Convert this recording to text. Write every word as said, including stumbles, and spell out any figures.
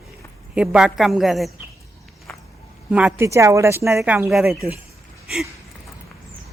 हे बाग कामगार आहेत, मातीची आवड असणारे कामगार आहेत ते.